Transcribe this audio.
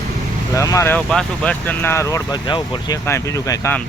એટલે અમારે હવે પાછું બસ સ્ટેન્ડના રોડ પર જવું પડશે, કાંઈ બીજું કાંઈ કામ.